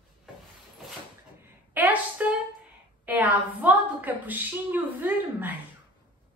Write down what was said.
Esta é a avó do Capuchinho Vermelho.